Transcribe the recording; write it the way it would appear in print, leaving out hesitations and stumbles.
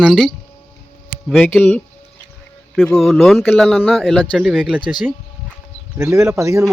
అండి. వెహికల్ మీకు లోన్కి వెళ్ళాలన్నా వెళ్ళొచ్చండి. వెహికల్ వచ్చేసి 2015.